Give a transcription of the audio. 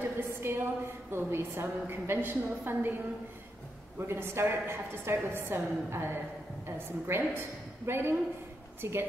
Of this scale. There will be some conventional funding. We're going to have to start with some grant writing to get